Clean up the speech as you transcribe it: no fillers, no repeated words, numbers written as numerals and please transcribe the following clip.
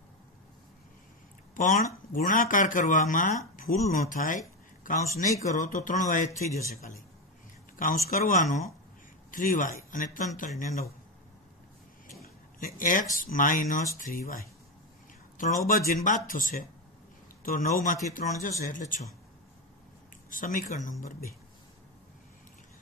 પણ ગુણાકાર કરવામાં ભૂલ ન થાય. કૌંસ નહીં કરો તો ત્રણ વાય થઈ જશે ખાલી. કૌંસ કરવાનો, થ્રી વાય અને ત્રણ ત્રણને નવ, એટલે x minus three Y. ત્રણ બાજુ બાદ થશે તો નવમાંથી ત્રણ જશે એટલે છ. સમીકરણ નંબર 2.